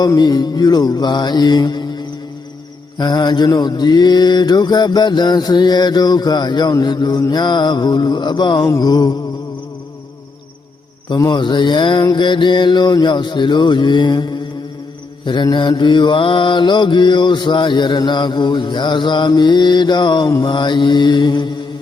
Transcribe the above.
မိ ပြုလုပ်ပါ၏။ Ahaṃ ကျွန်ုပ်သည် dukkhappattaṃ ဆင်းရဲဒုက္ခရောက်နေသူများ ဖို့လူအပေါင်းကို pamocayaṃ ကယ်တင်လွတ်မြောက်စေလို၍ yaraṇaṃ dveva လောကီဥစ္စာရတနာကို yācāmi တောင်းပါ၏။